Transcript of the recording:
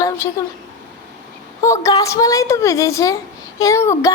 সেখানে ও গাছপালাই তো বেজেছে এরকম।